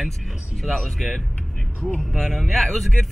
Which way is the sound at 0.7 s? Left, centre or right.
Centre.